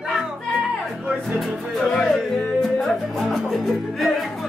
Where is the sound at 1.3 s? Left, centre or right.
Centre.